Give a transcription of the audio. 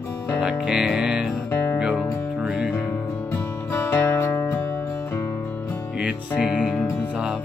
that I can't go through. It seems I've